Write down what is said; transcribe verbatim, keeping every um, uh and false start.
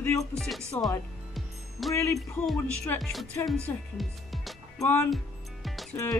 The opposite side. Really pull and stretch for ten seconds. One, two,